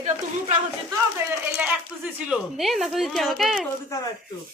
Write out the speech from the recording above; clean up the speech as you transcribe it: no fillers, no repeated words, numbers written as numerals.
এটা তো মোটা হচ্ছে তো, এলা এক পিসই ছিল। দে না তো দিতে আমাকে। একটু।